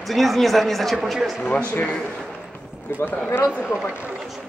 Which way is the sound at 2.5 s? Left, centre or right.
Left.